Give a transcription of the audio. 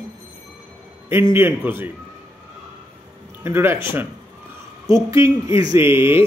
Indian cuisine. Introduction. Cooking is a